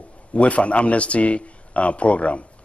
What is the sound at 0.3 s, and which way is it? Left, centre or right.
A man's voice, left.